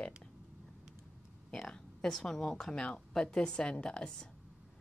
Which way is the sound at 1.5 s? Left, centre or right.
Centre.